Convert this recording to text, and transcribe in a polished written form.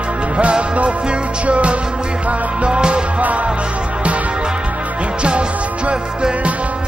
We have no future and we have no past. We're just drifting.